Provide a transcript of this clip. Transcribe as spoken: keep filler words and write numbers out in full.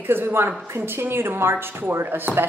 Because we want to continue to march toward a special.